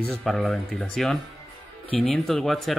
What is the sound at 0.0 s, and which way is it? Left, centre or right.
Speech, centre.